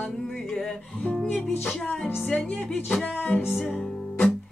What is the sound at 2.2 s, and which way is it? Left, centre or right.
Speech, left.